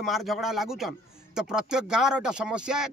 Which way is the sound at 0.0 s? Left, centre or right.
Centre.